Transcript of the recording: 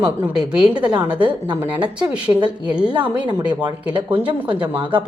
நம்முடைய வேண்டுதலானது நம்ம நினச்ச விஷயங்கள் எல்லாமே நம்முடைய வாழ்க்கையில் கொஞ்சம் கொஞ்சமாக.